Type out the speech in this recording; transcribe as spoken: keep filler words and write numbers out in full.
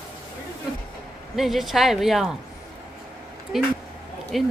Nên chứ sai bây giờ. In in.